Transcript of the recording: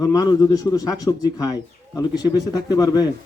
মানুষ যদি শুধু শাকসবজি খায় তাহলে কি সে বেঁচে থাকতে পারবে?